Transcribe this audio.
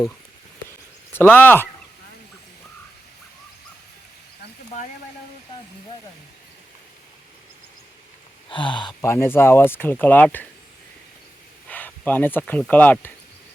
चला. हा, पाण्याचा आवाज, खळखळाट, पाण्याचा खळखळाट.